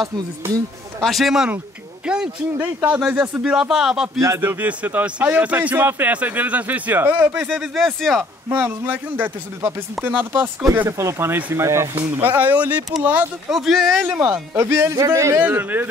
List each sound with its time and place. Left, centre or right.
1.0 s speech: centre
2.0 s a sound: centre
2.5 s speech: right
3.4 s speech: centre
4.4 s speech: right
7.6 s speech: centre
8.5 s speech: right
10.9 s speech: right
13.5 s speech: centre
14.3 s speech: right
15.4 s speech: right